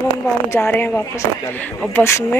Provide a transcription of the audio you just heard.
हम जा रहे हैं वापस अब बस में।